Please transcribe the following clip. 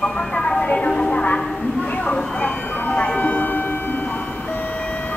お子様連れの方は手をおつなぎください。